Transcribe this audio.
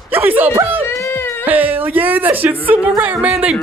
You be so proud. Hell yeah, that shit's super rare, man. They